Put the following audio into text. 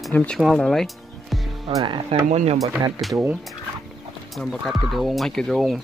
ខ្ញុំឆ្ងល់ដល់ហើយអាសាមុនខ្ញុំបង្កាត់កទ្រូងខ្ញុំបង្កាត់កទ្រូងហើយកទ្រូង។